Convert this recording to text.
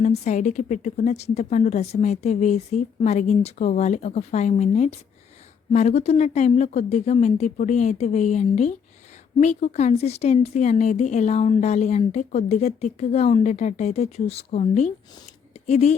మనం సైడ్కి పెట్టుకున్న చింతపండు రసం అయితే వేసి మరిగించుకోవాలి ఒక 5 మినిట్స్. మరుగుతున్న టైంలో కొద్దిగా మెంతి పొడి అయితే వేయండి. మీకు కన్సిస్టెన్సీ అనేది ఎలా ఉండాలి అంటే కొద్దిగా థిక్గా ఉండేటట్టు అయితే చూసుకోండి. ఇది.